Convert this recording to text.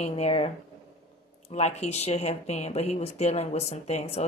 There like he should have been, but he was dealing with some things. So